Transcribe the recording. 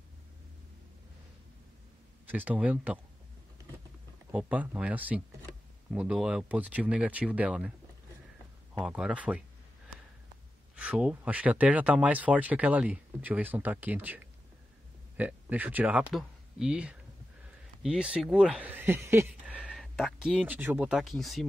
Vocês estão vendo então? Opa, não é assim. Mudou, é o positivo e negativo dela, né? Ó, agora foi. Show. Acho que até já tá mais forte que aquela ali. Deixa eu ver se não tá quente. É, deixa eu tirar rápido. E segura. Tá quente, deixa eu botar aqui em cima.